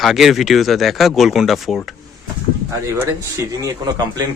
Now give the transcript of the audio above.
আগের ভিডিওতে দেখা গোলকোন্ডা ফোর্ট। আর এবারে সিঁড়ি নিয়ে কোনো কমপ্লেন।